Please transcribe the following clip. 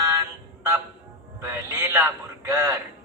Mantap. Belilah burger.